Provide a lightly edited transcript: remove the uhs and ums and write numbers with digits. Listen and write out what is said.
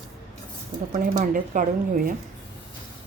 तर आपण हे भांड्यात काढून घेऊया.